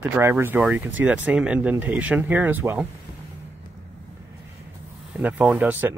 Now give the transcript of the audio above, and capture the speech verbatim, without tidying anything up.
The driver's door, you can see that same indentation here as well. And the phone does sit